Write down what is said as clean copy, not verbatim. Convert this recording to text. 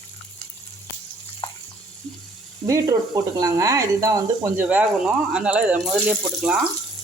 Beetroot போட்டுக்கலாங்க. இதுதான் வந்து கொஞ்சம் வேகணும், அதனால் இதை முதல்ல போட்டுக்கலாம்.